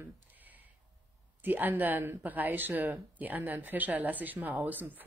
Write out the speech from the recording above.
Die anderen Bereiche, die anderen Fächer lasse ich mal außen vor.